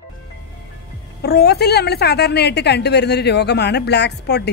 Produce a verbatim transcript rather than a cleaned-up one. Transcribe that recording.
റോസിൽ നമ്മൾ സാധാരണയായിട്ട് കണ്ടുവരുന്നൊരു രോഗമാണ് ബ്ലാക്ക് സ്പോട്ട്.